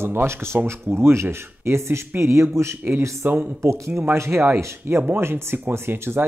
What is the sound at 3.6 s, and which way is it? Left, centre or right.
Speech, right.